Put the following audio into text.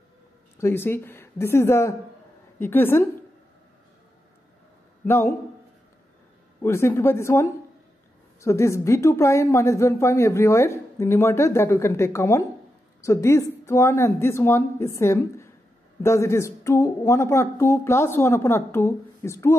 So you see, this is the equation. Now we'll simplify this one. So this V2 prime minus V1 prime everywhere, the numerator, that we can take common. So this one and this one is same. Thus it is 2 1 upon R2 plus 1 upon R2 is 2.